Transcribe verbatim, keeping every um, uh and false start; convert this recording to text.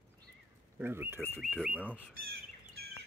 There's a tufted titmouse.